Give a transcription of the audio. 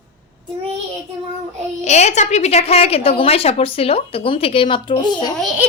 তুমি এ চাপড়ি পিঠা খায়া কিন্তু ঘুমাইসা পড়ছিল, তো ঘুম থেকে এই মাত্র উঠছে।